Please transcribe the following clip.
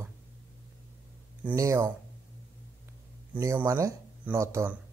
New, new mane notun.